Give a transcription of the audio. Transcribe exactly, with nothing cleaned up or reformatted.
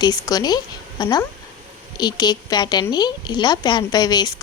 తీసుకొని మనం ఈ కేక్ ప్యాటర్న్ని ఇలా ప్యాన్ పై వేసుకు.